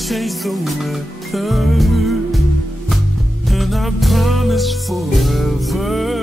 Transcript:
Change the weather, and I promise forever.